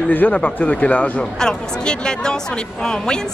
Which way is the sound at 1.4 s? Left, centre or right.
Centre.